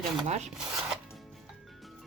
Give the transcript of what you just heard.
Var.